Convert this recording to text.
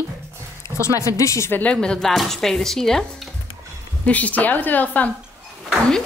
Volgens mij vindt Lucius wel leuk met dat water spelen, zie je dat? Lucius die houdt er wel van. Hm?